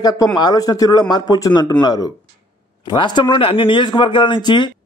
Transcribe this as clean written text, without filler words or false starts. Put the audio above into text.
నాయకత్వం ఆలోచన తీరులో మార్పు వచ్చిందంటున్నారు. రాష్ట్రంలోని అన్ని నియోజకవర్గాల నుంచి